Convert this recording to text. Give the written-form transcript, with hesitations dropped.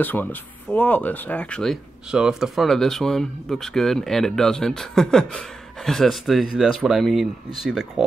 This one is flawless, actually. So if the front of this one looks good, and it doesn't, that's what I mean. You see the quality.